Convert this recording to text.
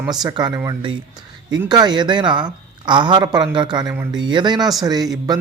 సమస్య కానివ్వండి, ఇంకా ఏదైనా ఆహారపరంగా కానివ్వండి, ఏదైనా సరే ఇబ్బంది.